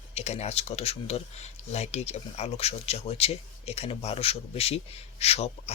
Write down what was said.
এখানে আজ কত সুন্দর লাইটিং এবং আলোকসজ্জা হয়েছে। এখানে 1200-র বেশি শপ।